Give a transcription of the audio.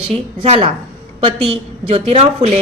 झाला. पती ज्योतिराव फुले.